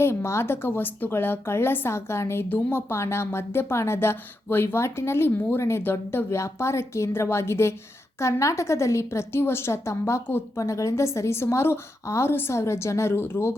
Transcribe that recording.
ಮಾದಕ ವಸ್ತುಗಳ ಕಳ್ಳಸಾಗಣೆ, ಧೂಮಪಾನ, ಮದ್ಯಪಾನದ ವಹಿವಾಟಿನಲ್ಲಿ ಮೂರನೇ ದೊಡ್ಡ ವ್ಯಾಪಾರ ಕೇಂದ್ರವಾಗಿದೆ. ಕರ್ನಾಟಕದಲ್ಲಿ ಪ್ರತಿ ವರ್ಷ ತಂಬಾಕು ಉತ್ಪನ್ನಗಳಿಂದ ಸರಿಸುಮಾರು 6,000 ಜನರು ರೋಗ.